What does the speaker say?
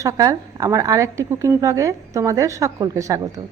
সকাল। আমার আরেকটি কুকিং ব্লগে তোমাদের সকলকে স্বাগত।